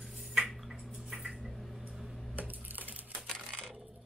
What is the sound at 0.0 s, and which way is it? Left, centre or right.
Drip, centre.